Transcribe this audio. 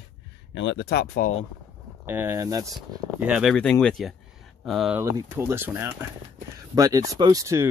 And let the top fall, and that's, you have everything with you. Let me pull this one out. But it's supposed to.